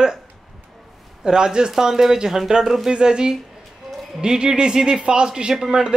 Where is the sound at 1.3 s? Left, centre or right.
Centre.